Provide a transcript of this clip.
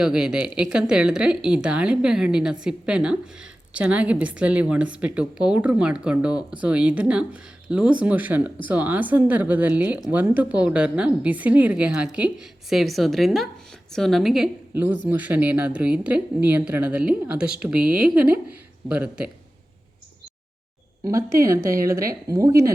ಉಪಯೋಗ ಇದೆ. ಏಕಂತ ಹೇಳಿದ್ರೆ ಈ ದಾಳಿಂಬೆ ಹಣ್ಣಿನ ಸಿಪ್ಪೆನ ಚೆನ್ನಾಗಿ ಬಿಸಿಲಲ್ಲಿ ಒಣಗಿಸ್ಬಿಟ್ಟು ಪೌಡ್ರು ಮಾಡಿಕೊಂಡು, ಸೊ ಇದನ್ನು ಲೂಸ್ ಮೋಷನ್, ಆ ಸಂದರ್ಭದಲ್ಲಿ ಒಂದು ಪೌಡರ್ನ ಬಿಸಿ ನೀರಿಗೆ ಹಾಕಿ ಸೇವಿಸೋದ್ರಿಂದ ನಮಗೆ ಲೂಸ್ ಮೋಷನ್ ಏನಾದರೂ ಇದ್ದರೆ ನಿಯಂತ್ರಣದಲ್ಲಿ ಆದಷ್ಟು ಬೇಗನೆ ಬರುತ್ತೆ. ಮತ್ತೇನಂತ ಹೇಳಿದ್ರೆ ಮೂಗಿನಲ್ಲಿ.